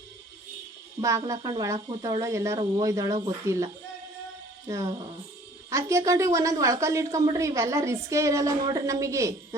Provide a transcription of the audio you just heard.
ಬಾಗ್ಲಾಕೊಂಡು ಒಳಗೆ ಕೂತವಳೋ ಎಲ್ಲಾರು ಹೋಯ್ದಳೋ ಗೊತ್ತಿಲ್ಲ. ಅದಕ್ಕೆ ಕಣ್ರಿ ಒಂದೊಂದು ಒಳಕಲ್ಲು ಇಟ್ಕೊಂಬಿಟ್ರಿ ಇವೆಲ್ಲ ರಿಸ್ಕೇ ಇರಲ್ಲ ನೋಡ್ರಿ ನಮಗೆ.